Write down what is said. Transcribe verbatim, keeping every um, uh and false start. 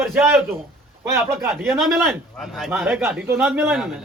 વર્ષે આવ્યો છું, કોઈ આપણે કાઢીએ ના મેલાય ને, મારે કાઢી તો ના જ મેલાય ને.